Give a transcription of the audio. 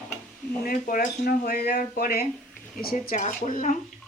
মুনের পড়াশোনা হয়ে যাওয়ার পরে এসে চা করলাম।